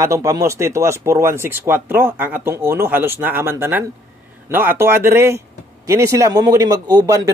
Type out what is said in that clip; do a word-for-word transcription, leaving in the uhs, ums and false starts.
Atong pamoste tuas four one six four, ang atong uno halos na aman tanan. No, ato adere kini sila mo mo ni mag-uban.